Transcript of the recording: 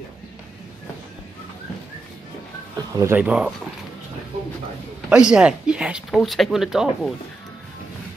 Holiday Park. Oh, is there? Yes, pool table and a dartboard.